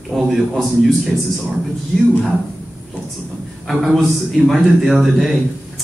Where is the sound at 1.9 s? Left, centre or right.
Centre.